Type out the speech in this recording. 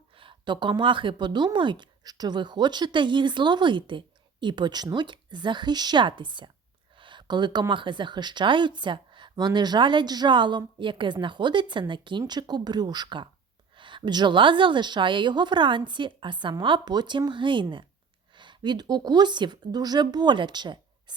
То комахи подумають, що ви хочете їх зловити, і почнуть захищатися. Коли комахи захищаються, вони жалять жалом, яке знаходиться на кінчику брюшка. Бджола залишає його вранці, а сама потім гине. Від укусів дуже боляче.